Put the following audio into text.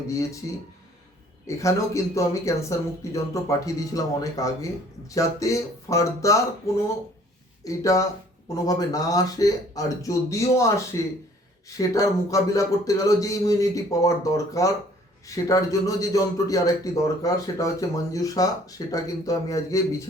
দিয়েছি। এখানেও কিন্তু আমি ক্যান্সার মুক্তি যন্ত্র পাঠিয়ে দিয়েছিলাম অনেক আগে, যাতে ফার্দার কোনো এটা কোনোভাবে না আসে, আর যদিও আসে সেটার মোকাবিলা করতে গেলেও যে ইমিউনিটি পাওয়ার দরকার, সেটার জন্য যে যন্ত্রটি আরেকটি দরকার সেটা হচ্ছে মঞ্জুষা। সেটা কিন্তু আমি আজকে।